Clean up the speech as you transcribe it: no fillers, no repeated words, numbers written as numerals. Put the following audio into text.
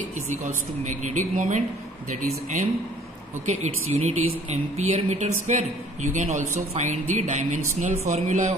Is equals to magnetic moment, that is M. Okay, its unit is ampere meter square. You can also find the dimensional formula.